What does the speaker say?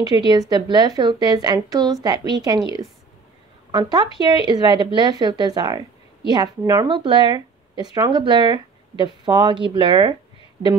Introduce the blur filters and tools that we can use. On top here is where the blur filters are. You have normal blur, the stronger blur, the foggy blur, the